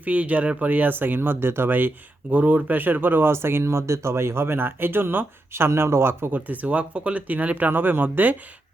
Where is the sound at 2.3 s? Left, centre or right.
Right.